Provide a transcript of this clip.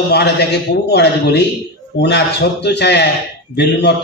মহারাজাকে প্রভু মহারাজ বলি, ওনার ছত্রছায়ায় বেলুড়।